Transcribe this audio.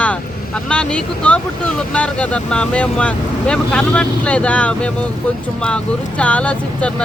అన్నా నీకు తోబుట్టువులు ఉన్నారు కదన్నా, మేము కనబడట్లేదా? మేము కొంచెం మా గురించి ఆలోచించన్నా.